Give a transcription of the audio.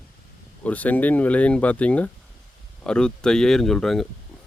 ஒரு சென்டின் விலைன்னு பார்த்தீங்கன்னா 65,000 சொல்கிறாங்க.